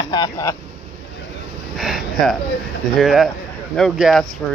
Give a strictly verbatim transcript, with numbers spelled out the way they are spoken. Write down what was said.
You hear that? No gas for